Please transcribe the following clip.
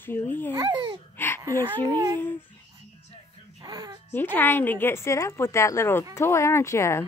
You is. Yes, you is. You're trying to get sit up with that little toy, aren't you?